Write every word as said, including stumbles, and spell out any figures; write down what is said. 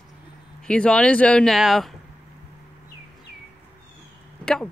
He's on his own now. Got